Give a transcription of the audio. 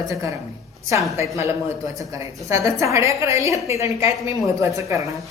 करा म्हणे. सांगतायत मला महत्वाचं करायचं. साधं चाहड्या करायला येत नाहीत आणि काय तुम्ही महत्वाचं करणार?